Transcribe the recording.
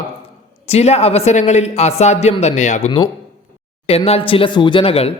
ചില അവസരങ്ങളിൽ അസാധ്യം തന്നെയാകുന്നു. എന്നാൽ ചില സൂചനകൾ.